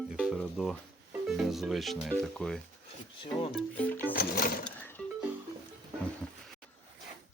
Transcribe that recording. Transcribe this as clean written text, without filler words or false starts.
І Фредо незвичної такої. Фрикціон.